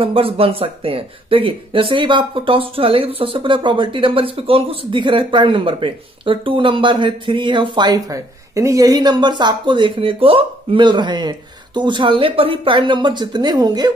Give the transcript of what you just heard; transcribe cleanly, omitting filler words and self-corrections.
Numbers बन सकते हैं। देखिए जैसे ही आप टॉस उछालेंगे तो सबसे पहले प्रोबेबिलिटी नंबर इस पे कौन कौन से दिख रहे हैं प्राइम नंबर पे, तो 2 नंबर है, 3 है और 5 है, यानी यही नंबर्स आपको देखने को मिल रहे हैं। तो उछालने पर ही प्राइम नंबर जितने होंगे।